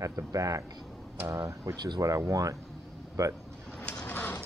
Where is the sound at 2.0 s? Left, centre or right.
Right.